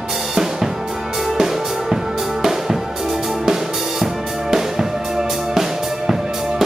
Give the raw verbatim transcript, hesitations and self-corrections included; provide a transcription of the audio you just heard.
(no speech)